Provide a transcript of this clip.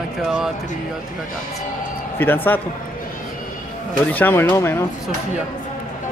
Anche altri ragazzi. Fidanzato? Lo diciamo il nome, no? Sofia.